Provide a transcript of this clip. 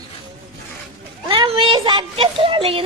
நான் சர்க்கஸ்ல.